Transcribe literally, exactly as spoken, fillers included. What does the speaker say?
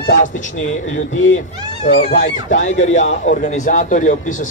Fantastični ljudje, White Tigerja, organizatorjev, ki so.